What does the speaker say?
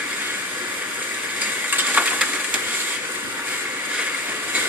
(no speech)